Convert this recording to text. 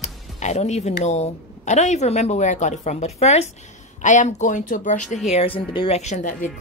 I don't even know. I don't even remember where I got it from. But first, I am going to brush the hairs in the direction that they